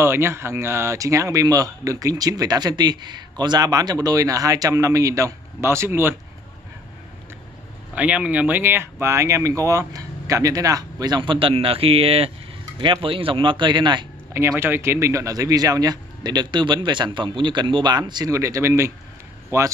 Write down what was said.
Nhá, hàng chính hãng BM, đường kính 9,8 cm, có giá bán cho một đôi là 250.000 đồng, bao ship luôn. Anh em mình mới nghe và anh em mình có cảm nhận thế nào với dòng phân tần khi ghép với những dòng loa cây thế này? Anh em hãy cho ý kiến bình luận ở dưới video nhé. Để được tư vấn về sản phẩm cũng như cần mua bán, xin gọi điện cho bên mình qua.